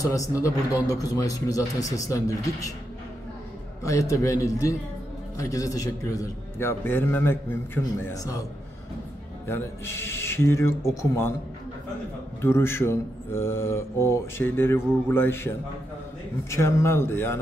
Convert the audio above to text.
Sonrasında da burada 19 Mayıs günü zaten seslendirdik. Gayet de beğenildi. Herkese teşekkür ederim. Ya beğenmemek mümkün mü ya? Sağ ol. Yani şiiri okuman, duruşun, o şeyleri vurgulayışın mükemmeldi. Yani.